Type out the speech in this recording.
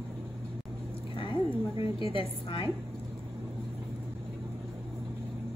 Okay, and we're gonna do this side.